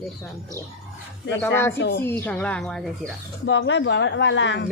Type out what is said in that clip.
เลขสามตัว แล้วก็ว่า 14 ข้างล่างว่าจังซี่ล่ะ บอกเลยบอกว่าล่าง